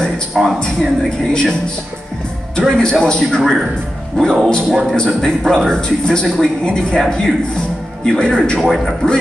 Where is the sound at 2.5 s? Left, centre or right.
Centre.